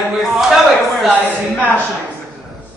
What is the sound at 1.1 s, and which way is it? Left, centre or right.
Speech, right.